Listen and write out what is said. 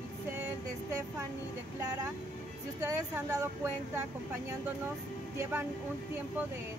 Itzel, de Stephanie, de Clara. Si ustedes se han dado cuenta, acompañándonos, llevan un tiempo de